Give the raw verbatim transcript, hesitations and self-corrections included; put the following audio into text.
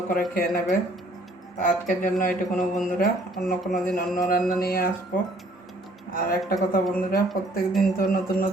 করে খেয়ে নেবে। আজকের জন্য এটুকুনো বন্ধুরা, অন্য কোনো দিন অন্য রান্না নিয়ে আসবো। আর একটা কথা বন্ধুরা, প্রত্যেক দিন তো নতুন নতুন।